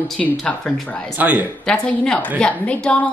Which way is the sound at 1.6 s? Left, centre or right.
Centre.